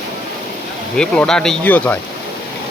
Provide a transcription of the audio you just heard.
વેપલો દાટી ગયો થાય.